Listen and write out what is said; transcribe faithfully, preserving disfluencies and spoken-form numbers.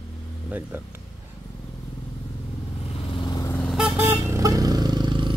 Like that.